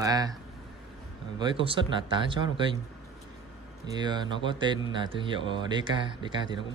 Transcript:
A với công suất là 800W một kênh. Thì nó có tên là thương hiệu DK. DK thì nó cũng.